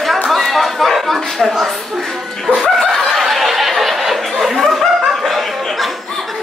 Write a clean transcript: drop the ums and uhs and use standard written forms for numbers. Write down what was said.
Ja, wacht, wacht, wacht, wacht.